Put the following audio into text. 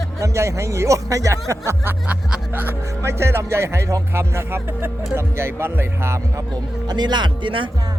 ลำไยไหหงีโอ้ยใหญ่ ไม่ใช่ลำไยไหทองคำนะครับ ลำไยบ้านไหลทามครับผม อันนี้ล้านที่นะ